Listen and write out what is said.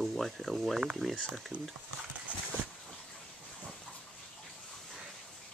Wipe it away, give me a second.